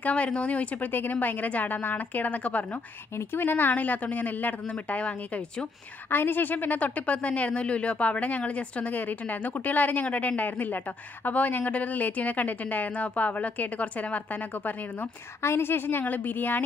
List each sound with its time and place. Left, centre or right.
0.0 s a woman's voice: left
3.2 s a woman's voice: left
6.0 s a woman's voice: left
15.4 s a woman's voice: left